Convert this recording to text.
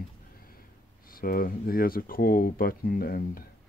So he has a call button and